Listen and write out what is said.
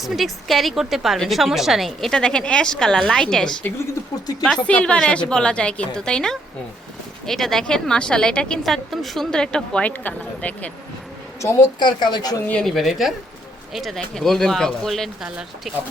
Cosmetics carry করতে পারবেন, সমস্যা নেই। এটা দেখেন ash colour, light ash, এগুলো কিন্তু প্রত্যেকটা বা সিলভার অ্যাশ বলা যায় কিন্তু, তাই না? এটা দেখেন মাশাআল্লাহ, এটা কিন্তু একদম সুন্দর একটা হোয়াইট কালার দেখেন। চমৎকার কালেকশন নিয়ে নেবেন। এটা এটা দেখেন golden colour. Golden colour, ঠিক।